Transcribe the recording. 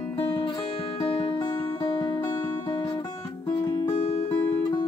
(no speech)